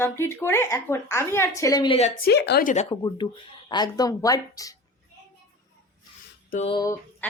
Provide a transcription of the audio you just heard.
Complete করে এখন আমি আর ছেলে মিলে যাচ্ছি। ওই যে দেখো গুড্ডু একদম হোয়াইট। তো।